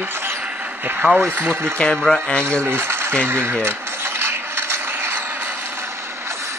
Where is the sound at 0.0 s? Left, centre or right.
Right.